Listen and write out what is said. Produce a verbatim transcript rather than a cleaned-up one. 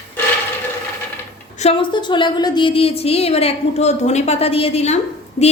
সমস্ত ছোলাগুলো দিয়ে দিয়েছি। এবার এক মুঠো ধনে পাতা দিয়ে দিলাম। দিয়ে।